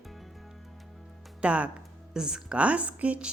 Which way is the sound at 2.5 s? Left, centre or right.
Right.